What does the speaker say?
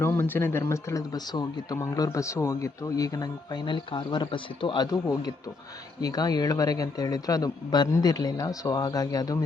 ಮುಂಚೆನೇ ಧರ್ಮಸ್ಥಳದ ಬಸ್ಸು ಹೋಗಿತ್ತು, ಮಂಗಳೂರು ಬಸ್ಸು ಹೋಗಿತ್ತು. ಈಗ ನಂಗೆ ಫೈನಲಿ ಕಾರವಾರ ಬಸ್ಸಿತ್ತು, ಅದು ಹೋಗಿತ್ತು. ಈಗ 7:30ಗೆ ಅಂತ ಹೇಳಿದರು, ಅದು ಬಂದಿರಲಿಲ್ಲ. ಸೊ ಹಾಗಾಗಿ ಅದು.